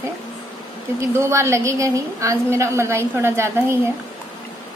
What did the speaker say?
क्योंकि दो बार लगेगा ही। आज मेरा मलाई थोड़ा ज़्यादा ही है।